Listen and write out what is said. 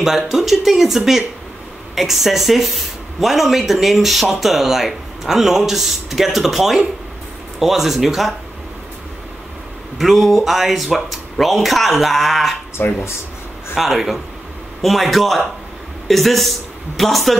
But don't you think it's a bit excessive? Why not make the name shorter, like, I don't know, just to get to the point? Oh, what's this, new card? Blue Eyes, what? Wrong card lah! Sorry, boss. Ah, there we go. Oh my god! Is this Blaster